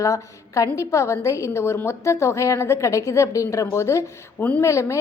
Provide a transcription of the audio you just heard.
கண்டிப்பாக வந்து இந்த ஒரு மொத்த தொகையானது கிடைக்குது அப்படின்றம்போது உண்மையிலுமே.